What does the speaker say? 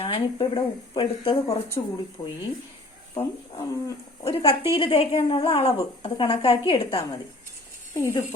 ഞാനിപ്പോൾ ഇവിടെ ഉപ്പെടുത്തത് കുറച്ച് കൂടിപ്പോയി. അപ്പം ഒരു കത്തിയിൽ തേക്കാനുള്ള അളവ് അത് കണക്കാക്കി എടുത്താൽ മതി. അപ്പം ഇതിപ്പോൾ